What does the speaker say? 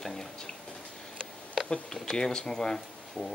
Тонировать. Вот тут я его смываю.